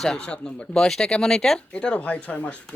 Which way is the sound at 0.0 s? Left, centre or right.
Centre.